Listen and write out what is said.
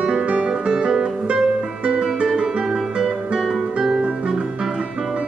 (no speech)